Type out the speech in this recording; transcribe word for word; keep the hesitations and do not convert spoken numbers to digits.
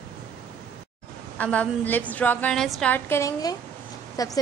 अब हम lips draw करना स्टार्ट करेंगे। सबसे।